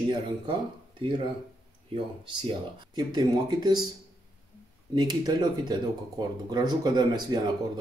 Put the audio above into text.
Dešinė ranka tai yra jo siela. Kaip tai mokytis? Nekaitaliokite daug akordų. Gražu, kada mes vieną akordą.